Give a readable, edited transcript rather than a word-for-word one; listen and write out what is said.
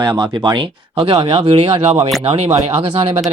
ရမှာဖြစ်ပါတယ်။ဟုတ်ကဲ့ပါဗျာ၊ဗီဒီယိုလေးကဒီလောက်ပါပဲ။နောက်နေ့မှလည်းအားကစားနဲ့ပတ်သက်